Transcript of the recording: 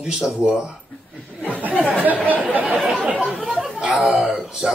Sa voix. Ah, ça.